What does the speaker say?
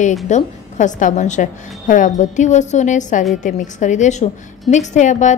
એકદમ ખસ્તા બનશે. હવે આ બધી વસ્તુઓને સારી રીતે મિક્સ કરી દઈશું. મિક્સ થયા બાદ